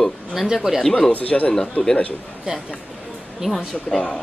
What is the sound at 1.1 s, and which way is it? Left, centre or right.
Speech, left.